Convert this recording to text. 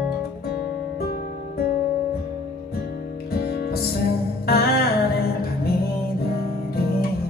버스 안에 밤이 내리면.